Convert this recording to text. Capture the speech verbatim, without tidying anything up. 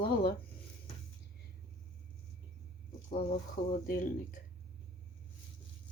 Поклала, поклала в холодильник.